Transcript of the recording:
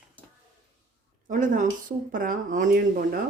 அவ்வளோதான், சூப்பராக ஆனியன் போண்டா.